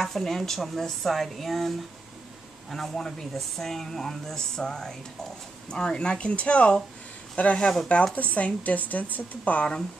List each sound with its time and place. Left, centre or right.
0.0 s a woman's voice: centre; by 9.7 s left